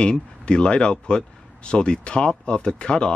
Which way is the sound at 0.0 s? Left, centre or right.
Left.